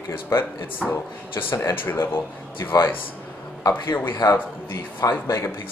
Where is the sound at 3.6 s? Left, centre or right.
Left.